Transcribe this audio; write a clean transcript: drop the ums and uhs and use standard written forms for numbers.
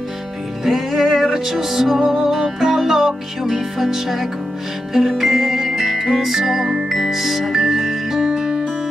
Più il lercio sopra l'occhio mi fa cieco, perché non so salire.